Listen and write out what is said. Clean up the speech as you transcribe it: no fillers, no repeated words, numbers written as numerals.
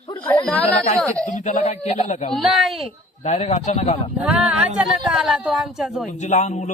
धावला तो. तुम्ही त्याला काय केलेलं का? नाही. डायरेक्ट अचानक आला? हा, अचानक आला तो आमच्या जवळ. तुमची लहान मुलं.